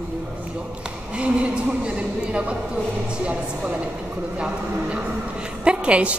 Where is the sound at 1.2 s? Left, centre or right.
Centre.